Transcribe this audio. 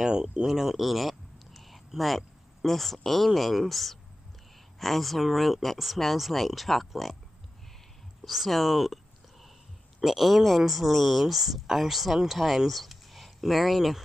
We don't eat it. But this almonds has a root that smells like chocolate. So the almonds leaves are sometimes very